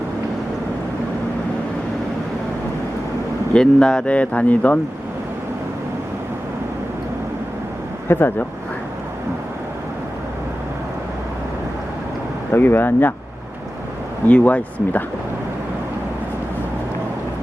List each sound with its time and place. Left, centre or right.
3.5 s speech: centre
8.0 s speech: left
12.5 s speech: left
14.3 s speech: centre